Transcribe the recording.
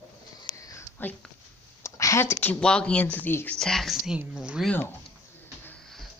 Like, I have to keep walking into the exact same room.